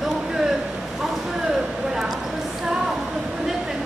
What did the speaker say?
Donc, entre ça, entre connaître un